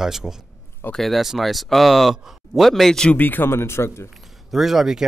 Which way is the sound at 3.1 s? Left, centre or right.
Left.